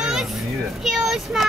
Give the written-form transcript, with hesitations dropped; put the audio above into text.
We need it. Here's my.